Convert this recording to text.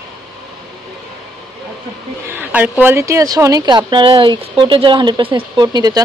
আর quality আছে অনেক। আপনারা এক্সপোর্টে যারা 100% এক্সপোর্ট নিতে চান।